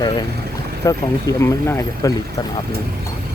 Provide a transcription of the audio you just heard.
แต่ถ้าของเทียมไม่น่าจะผลิตขนาดนี้